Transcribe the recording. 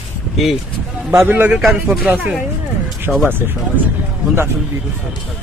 কি? বাবির লগের কাগজপত্র আছে? সব আছে, সব আছে। বন্ধু, আসলে বিয়ে করছে।